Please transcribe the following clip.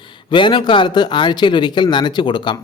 വേനൽക്കാലത്ത് ആഴ്ചയിലൊരിക്കൽ നനച്ചു കൊടുക്കാം.